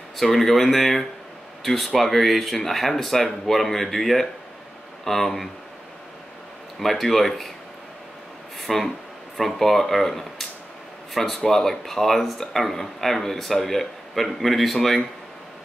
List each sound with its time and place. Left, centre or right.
0.2 s speech: centre
6.8 s speech: centre
8.5 s speech: centre